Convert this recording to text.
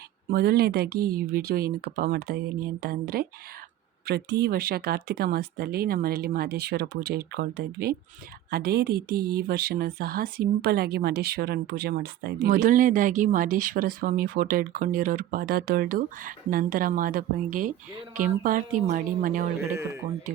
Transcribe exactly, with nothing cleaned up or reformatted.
ಮೊದಲನೇದಾಗಿ ಈ ವಿಡಿಯೋ ಏನಕ್ಕಪ್ಪ ಮಾಡ್ತಾಯಿದ್ದೀನಿ ಅಂತ ಅಂದರೆ, ಪ್ರತಿ ವರ್ಷ ಕಾರ್ತಿಕ ಮಾಸದಲ್ಲಿ ನಮ್ಮನೇಲಿ ಮಹದೇಶ್ವರ ಪೂಜೆ ಇಟ್ಕೊಳ್ತಾ ಇದ್ವಿ. ಅದೇ ರೀತಿ ಈ ವರ್ಷವೂ ಸಹ ಸಿಂಪಲಾಗಿ ಮಹದೇಶ್ವರನ ಪೂಜೆ ಮಾಡಿಸ್ತಾ ಇದ್ವಿ. ಮೊದಲನೇದಾಗಿ ಮಹದೇಶ್ವರ ಸ್ವಾಮಿ ಫೋಟೋ ಇಟ್ಕೊಂಡಿರೋರು ಪಾದ ತೊಳೆದು ನಂತರ ಮಾದಪ್ಪನಿಗೆ ಕೆಂಪಾರತಿ ಮಾಡಿ ಮನೆ ಒಳಗಡೆ ಕರ್ಕೊತೀವಿ.